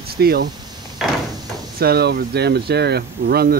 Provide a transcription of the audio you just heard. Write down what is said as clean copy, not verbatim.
Steel, set it over the damaged area, run this.